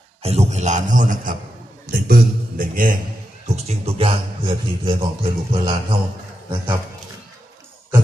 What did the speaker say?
ให้ลูกให้หลานเฮานะครับ ได้เบิ่งได้แยงทุกสิ่งทุกอย่าง เพื่อพี่เพื่อน้องเพื่อลูกเพื่อหลานเฮานะครับ